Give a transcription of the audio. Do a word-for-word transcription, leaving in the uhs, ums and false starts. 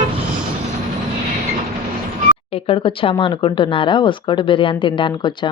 ఎక్కడికి వచ్చామో అనుకుంటున్నారా? హొసకోట బిర్యానీ తినడానికి వచ్చాము.